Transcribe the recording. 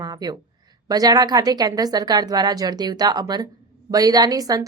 આવ્યો. બજાણા ખાતે કેન્દ્ર સરકાર દ્વારા જળદેવતા અમર બલિદાની સંત.